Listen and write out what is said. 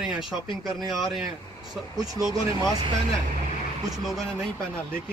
हैं, शॉपिंग करने आ रहे हैं। कुछ लोगों ने मास्क पहना है, कुछ लोगों ने नहीं पहना, लेकिन।